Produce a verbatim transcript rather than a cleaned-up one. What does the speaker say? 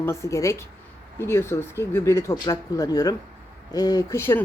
Olması gerek. Biliyorsunuz ki gübreli toprak kullanıyorum. Ee, kışın.